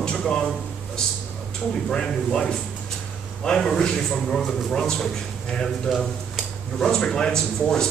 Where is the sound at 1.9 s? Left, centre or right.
Centre.